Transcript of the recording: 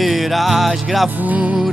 As gravuras.